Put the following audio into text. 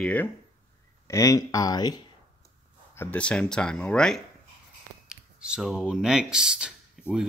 Here and I at the same time. All right, so next we're